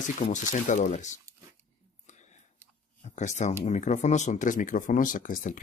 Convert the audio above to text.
Casi como $60. Acá está un micrófono, son tres micrófonos. Acá está el